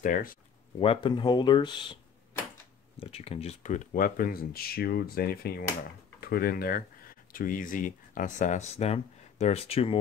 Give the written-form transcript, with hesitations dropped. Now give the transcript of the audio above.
Stairs. Weapon holders that you can just put weapons and shields, anything you want to put in there to easy access them. There's two more.